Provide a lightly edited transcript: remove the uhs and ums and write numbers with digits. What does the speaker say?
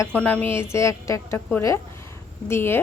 এখন আমি এই যে একটা একটা করে দিয়ে।